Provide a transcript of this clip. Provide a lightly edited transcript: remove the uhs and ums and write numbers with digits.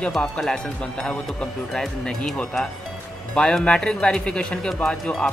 जब आपका लाइसेंस बनता है वो तो कंप्यूटराइज नहीं होता। बायोमेट्रिक वेरिफिकेशन के बाद जो।